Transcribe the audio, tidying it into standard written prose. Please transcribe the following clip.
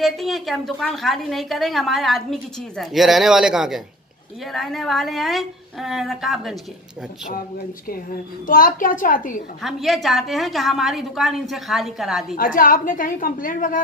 देती हैं कि हम दुकान खाली नहीं करेंगे, हमारे आदमी की चीज है। ये रहने वाले कहाँ के हैं? ये रहने वाले हैं रकाबगंज के। अच्छा, रकाबगंज के हैं। तो आप क्या चाहती हो? हम ये चाहते हैं कि हमारी दुकान इनसे खाली करा दी। अच्छा, आपने कहीं कंप्लेंट वगैरह?